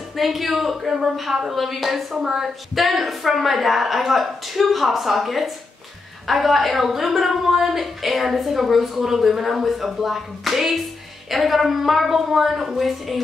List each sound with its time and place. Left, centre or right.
0.1 s a woman's voice: centre